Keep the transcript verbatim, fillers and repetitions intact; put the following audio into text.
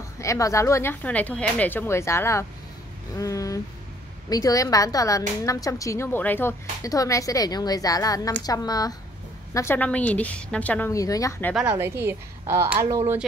Em báo giá luôn nhá. Thôi này thôi em để cho mọi người giá là um, bình thường em bán toàn là năm trăm chín mươi cho bộ này thôi. Nhưng thôi hôm nay sẽ để cho người giá là năm trăm năm trăm năm mươi nghìn đi, năm trăm năm mươi nghìn thôi nhá. Đấy, bắt đầu lấy thì uh, alo luôn cho.